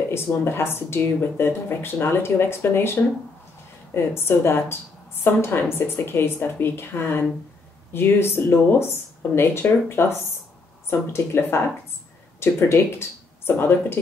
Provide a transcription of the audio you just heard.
Is one that has to do with the directionality of explanation, so that sometimes it's the case that we can use laws of nature plus some particular facts to predict some other